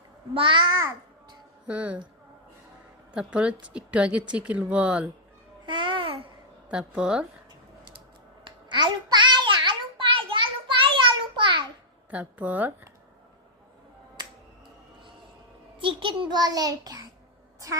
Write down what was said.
ভাত। হ্যাঁ, তারপর একটু আগে চিকেন বল। হ্যাঁ। তারপর? আলু পাই, আলু পাই, আলু পাই, আলু পাই। তারপর? চিকেন বলের।